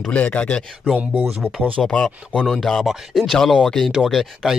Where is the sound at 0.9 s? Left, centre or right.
Right.